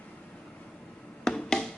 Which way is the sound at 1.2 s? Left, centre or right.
Centre.